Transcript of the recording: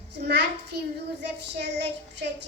Zmartwił Józef się, lecz przecież